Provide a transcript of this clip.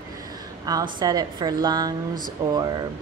I'll set it for lungs or